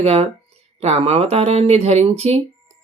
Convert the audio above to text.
రామావతారాన్ని ధరించి.